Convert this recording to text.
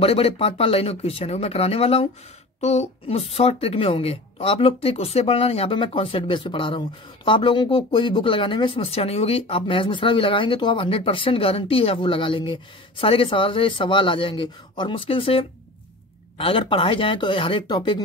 बड़े बड़े 5-5 लाइनों के क्वेश्चन है, वो मैं कराने वाला हूँ। तो शॉर्ट ट्रिक में होंगे, तो आप लोग ट्रिक उससे पढ़ना। यहाँ पे मैं कॉन्सेप्ट बेस पे पढ़ा रहा हूँ, तो आप लोगों को कोई भी बुक लगाने में समस्या नहीं होगी। आप महेश मिश्रा भी लगाएंगे तो आप 100% गारंटी है आप वो लगा लेंगे, सारे के सारे सवाल आ जाएंगे। और मुश्किल से अगर पढ़ाए जाएँ तो हर एक टॉपिक।